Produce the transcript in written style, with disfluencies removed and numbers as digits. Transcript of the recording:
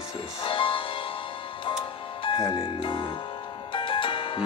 Jesus. Hallelujah.